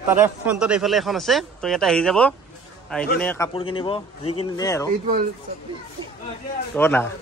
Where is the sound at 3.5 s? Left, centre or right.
Centre.